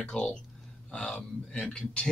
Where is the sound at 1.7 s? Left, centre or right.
Left.